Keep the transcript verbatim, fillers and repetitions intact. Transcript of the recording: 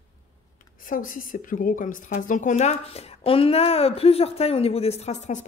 Ça aussi, c'est plus gros comme strass. Donc, on a, on a plusieurs tailles au niveau des strass transparents.